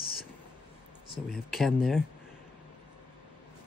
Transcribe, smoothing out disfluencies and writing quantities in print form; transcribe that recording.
So we have Ken there.